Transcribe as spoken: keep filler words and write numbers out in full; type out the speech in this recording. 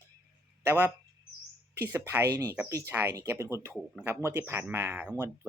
แต่ว่า พี่สะใภ้นี่กับพี่ชายนี่แกเป็นคนถูกนะครับงวดที่ผ่านมางวด